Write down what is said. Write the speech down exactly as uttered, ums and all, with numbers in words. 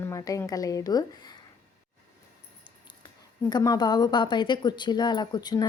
అనమాట, ఇంకా లేదు. ఇంకా మా బాబు పాప అయితే కుర్చీలో అలా కూర్చున్నారు.